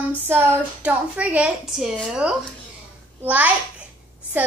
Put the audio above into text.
So don't forget to like,